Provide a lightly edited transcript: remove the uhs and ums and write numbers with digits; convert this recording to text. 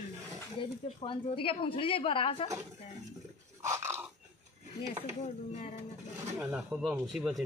જયદીપે phone જોતો કે પૂંછડી જઈ ભરાવે છે. લાખો બા મુસીબત.